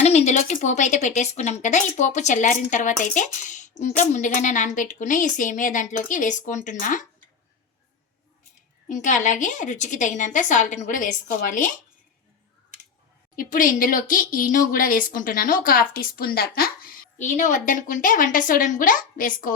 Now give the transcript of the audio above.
మనం ఇందులోకి పోపు అయితే పెట్టేసుకున్నాం కదా. ఈ పోపు చల్లారిన తర్వాత అయితే ఇంకా ముందుగానే నానబెట్టుకున్న ఈ సేమియా దాంట్లోకి వేసుకుంటున్నా. ఇంకా అలాగే రుచికి తగినంత సాల్ట్ని కూడా వేసుకోవాలి. ఇప్పుడు ఇందులోకి ఈనో కూడా వేసుకుంటున్నాను, ఒక half tea spoon దాకా. ఈనో వద్దనుకుంటే వంట సోడాను కూడా వేసుకోవచ్చు.